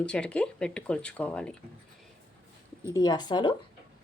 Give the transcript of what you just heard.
ఇంచడికి పెట్టి కొలుచుకోవాలి. ఇది అసలు.